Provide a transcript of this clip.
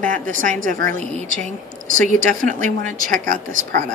The signs of early aging. So you definitely want to check out this product.